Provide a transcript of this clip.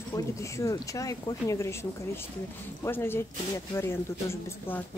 Входит еще чай, кофе в неограниченном количестве. Можно взять плед в аренду, тоже бесплатно.